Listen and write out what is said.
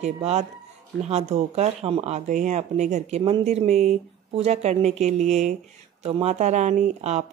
के बाद नहा धोकर हम आ गए हैं अपने घर के मंदिर में पूजा करने के लिए। तो माता रानी आप।